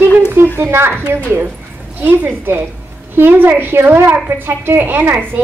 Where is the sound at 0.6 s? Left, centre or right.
Right.